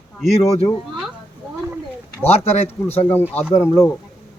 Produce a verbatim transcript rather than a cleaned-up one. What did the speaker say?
ఈరోజు భారత రైతు కూలీ సంఘం ఆధ్వర్యంలో.